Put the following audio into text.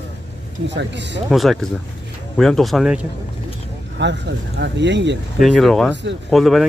18. 18 dan. Bu ham 90 lik ekan. Har xil, har xil yengil. Yengilroq, ha? Qo'lda.